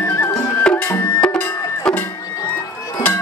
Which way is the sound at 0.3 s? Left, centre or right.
Left.